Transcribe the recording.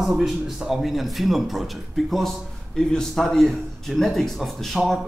Other vision is the Armenian Phenome Project, because if you study genetics of the shark